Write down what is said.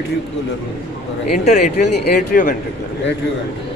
Inter atrial नहीं, atrio ventricular.